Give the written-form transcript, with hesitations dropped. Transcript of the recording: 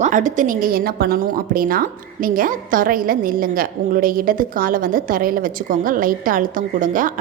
அடுத்து நீங்கள் என்ன பண்ணணும் அப்படின்னா, நீங்கள் தரையில் நில்லுங்க. உங்களுடைய இடது காலை வந்து தரையில் வச்சுக்கோங்க. லைட்டாக அழுத்தம் கொடுங்க.